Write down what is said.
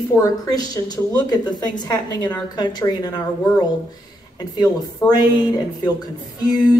For a Christian to look at the things happening in our country and in our world and feel afraid and feel confused.